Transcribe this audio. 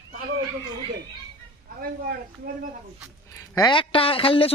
একটা খালি।